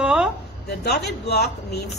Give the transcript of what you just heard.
So the dotted block means